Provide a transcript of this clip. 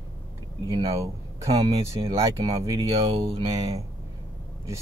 You know, commenting, liking my videos, man. Just